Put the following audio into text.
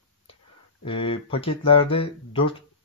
Paketlerde 4